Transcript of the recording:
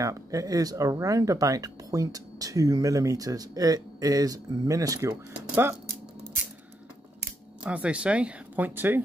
It is around about 0.2 millimeters. It is minuscule, but as they say, 0.2.